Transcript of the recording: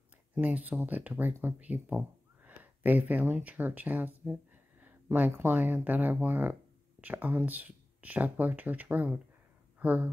And they sold it to regular people. Bay Family Church has it. My client that I watch on Shepler Church Road, her